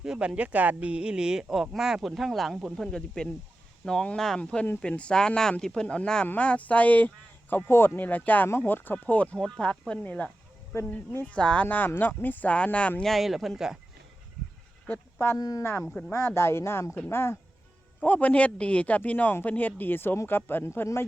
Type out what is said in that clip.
คือบรรยากาศดีอีหลีออกมาผลทั้งหลังผลเพิ่นก็สิเป็นหนองน้ำเพิ่นเป็นสาน้ำที่เพิ่นเอาน้ำมาใส่ข้าวโพดนี่ล่ะจ้ามาหดข้าวโพดหดผักเพิ่นนี่ล่ะเพิ่นมีสาน้ำเนาะมีสาน้ำใหญ่แล้วเพิ่นก็ เฮ็ดปั้นน้ำขึ้นมาไดน้ำขึ้นมา โอ้เพิ่นเฮ็ดดีจ้าพี่น้องเพิ่นเฮ็ดดีสมกับอันเพิ่นมา